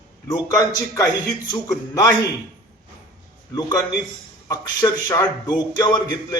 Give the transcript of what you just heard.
लोकांची काहीही चूक नाही. लोकांनी अक्षरशः डोक्यावर घेतलंय.